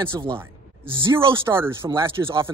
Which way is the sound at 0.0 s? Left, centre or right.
Centre.